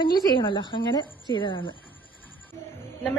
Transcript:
ചെയ്യണമല്ലോ, അങ്ങനെ ചെയ്തതാണ്.